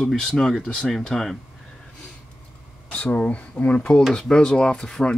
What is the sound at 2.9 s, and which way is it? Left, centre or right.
Speech, left.